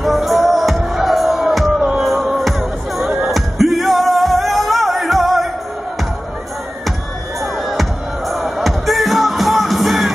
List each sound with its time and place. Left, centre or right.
0.0 s music: centre
1.8 s music: centre
2.0 s music: centre
8.3 s music: centre